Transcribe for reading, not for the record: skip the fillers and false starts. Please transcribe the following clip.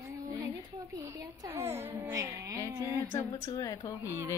我还在脱皮，不要找我。哎，现在做不出来脱皮嘞。